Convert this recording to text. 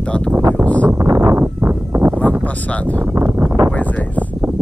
Contato com Deus. Lá no passado, Moisés.